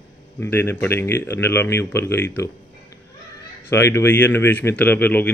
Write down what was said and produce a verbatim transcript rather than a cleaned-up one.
देने पड़ेंगे नीलामी ऊपर गई तो। साइट वही है, निवेश मित्रा पे लॉगिन।